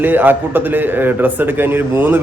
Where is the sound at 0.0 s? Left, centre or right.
Centre.